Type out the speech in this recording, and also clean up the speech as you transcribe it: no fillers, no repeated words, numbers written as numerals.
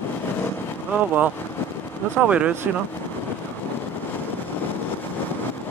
Oh well, that's how it is, you know.